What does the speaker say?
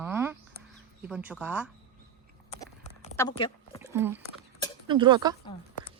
이번 주가 따볼게요. 좀 들어갈까? 응.